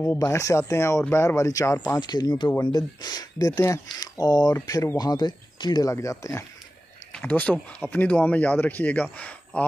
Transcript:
वो बाहर से आते हैं और बाहर वाली 4-5 खेलियों पे वो अंडे देते हैं और फिर वहाँ पे कीड़े लग जाते हैं। दोस्तों अपनी दुआ में याद रखिएगा।